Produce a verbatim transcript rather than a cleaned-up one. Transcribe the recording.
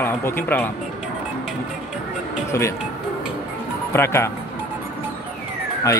Lá, um pouquinho pra lá. Deixa eu ver. Pra cá. Aí.